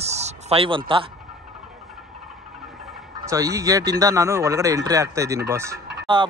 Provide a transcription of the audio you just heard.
5 ಅಂತ. ಸೊ ಈ ಗೇಟಿಂದ ನಾನು ಒಳಗಡೆ ಎಂಟ್ರಿ ಆಗ್ತಾ ಇದ್ದೀನಿ ಬಾಸ್.